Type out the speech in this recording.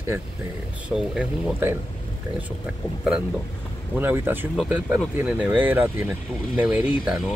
Es un hotel. Okay, eso estás comprando una habitación de hotel, pero tiene nevera, tiene tu neverita, ¿no?